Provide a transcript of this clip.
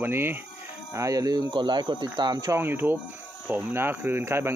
วันนี้ อย่าลืมกดไลค์กดติดตามช่อง YouTube ผมนะคลืนค่ายบาง